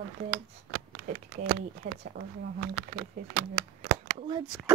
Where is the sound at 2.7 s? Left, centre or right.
Right.